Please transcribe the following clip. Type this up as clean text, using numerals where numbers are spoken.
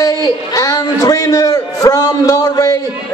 And winner from Norway,